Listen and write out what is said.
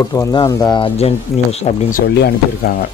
வந்து அந்த urgent news அப்படின்னு சொல்லி அனுப்பியிருக்காங்க.